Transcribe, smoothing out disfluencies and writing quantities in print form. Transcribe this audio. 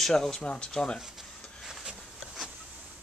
Shelves mounted on it.